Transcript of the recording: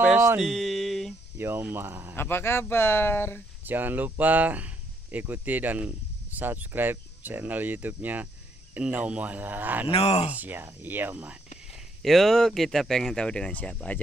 Besti. Yoman. Apa kabar? Jangan lupa ikuti dan subscribe channel YouTube-nya Eno Molano Official. Yoman. Yuk kita pengen tahu dengan siapa aja.